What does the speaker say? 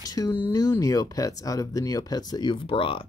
2 new Neopets out of the Neopets that you've brought.